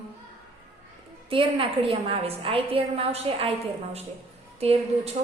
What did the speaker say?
13ના ઘડિયામાં આવે છે. આઈ 13માં આવશે, આઈ 13માં આવશે. 13 દુ 6.